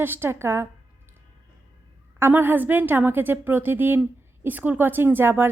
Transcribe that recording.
টাকা। আমার হাজব্যান্ড আমাকে যে প্রতিদিন স্কুল কোচিং যাবার।